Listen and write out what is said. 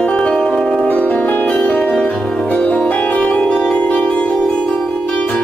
(no speech)